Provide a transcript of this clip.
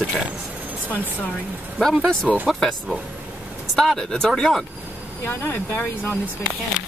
The tracks. This one's sorry. Melbourne Festival. What festival? It started. It's already on. Yeah, I know. Barry's on this weekend.